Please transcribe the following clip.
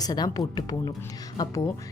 தான் போட்டு போகணும். அப்போது.